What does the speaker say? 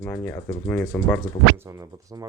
A te równania są bardzo pokręcone, bo to są